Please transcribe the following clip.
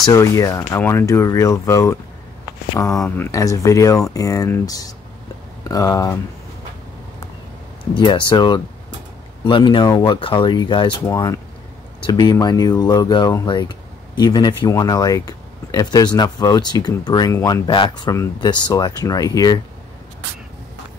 So yeah, I want to do a real vote as a video, and yeah, so let me know what color you guys want to be my new logo. Like, even if you want to, like, if there's enough votes, you can bring one back from this selection right here.